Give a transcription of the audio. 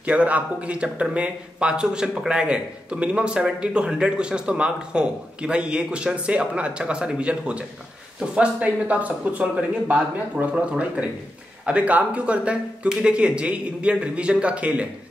कि अगर आपको किसी चैप्टर में 500 क्वेश्चन पकड़ाए गए तो minimum 70 to 100 question तो मार्क्ड हो कि भाई ये क्वेश्चन से अपना अच्छा खासा रिवीजन हो जाएगा। तो फर्स्ट टाइम में तो आप सब कुछ सॉल्व करेंगे, बाद में आप थोड़ा थोड़ा थोड़ा ही करेंगे। अब ये काम क्यों करता है? क्योंकि देखिए JEE in the end revision का खेल है।